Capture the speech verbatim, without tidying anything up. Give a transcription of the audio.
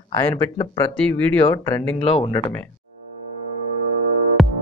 ఆయన పెట్టిన ప్రతి వీడియో ట్రెండింగ్లో ఉండటమే.